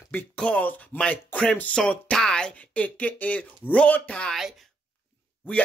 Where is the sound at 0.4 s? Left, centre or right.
Left.